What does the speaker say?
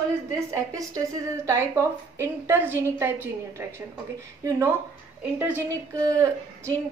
Is this epistasis is a type of intergenic type gene interaction. Okay, you know intergenic gene